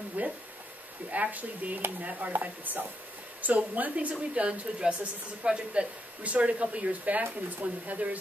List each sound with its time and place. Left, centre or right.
0.2 s a sound: right
1.1 s speech: right
2.4 s speech: right
4.4 s a woman's voice: right